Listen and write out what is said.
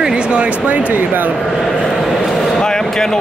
And he's going to explain to you about them. Hi, I'm Kendall.